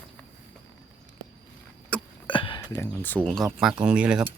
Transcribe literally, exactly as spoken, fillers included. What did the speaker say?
แรงมันสูงก็ปักตรงนี้เลยครับ